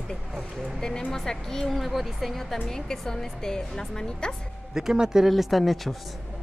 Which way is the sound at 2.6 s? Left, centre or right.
Centre.